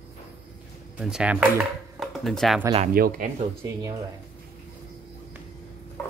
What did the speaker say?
Linh Sam phải làm vô kẽm thường xuyên nha các bạn.